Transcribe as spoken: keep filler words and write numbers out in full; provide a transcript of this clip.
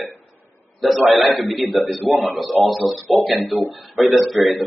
That's why I like to believe that this woman was also spoken to by the Spirit of